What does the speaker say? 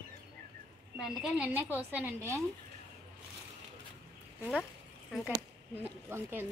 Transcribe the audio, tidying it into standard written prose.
బెండకాయలు నిన్నే కోసానండి. ఇంకా వంకాయ.